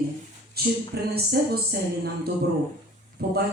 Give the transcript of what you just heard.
Чи принесе в оселі нам добро? Побачимо.